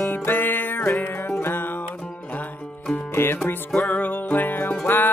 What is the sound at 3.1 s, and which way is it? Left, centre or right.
Music, left.